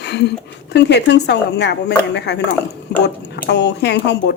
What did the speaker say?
เทิงเฮ็ดเทิงเซางาบๆบ่แม่นหยังนะคะพี่น้องบดเอาแห้งเฮาบด